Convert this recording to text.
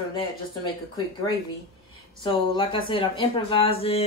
From that, just to make a quick gravy. So like I said, I'm improvising.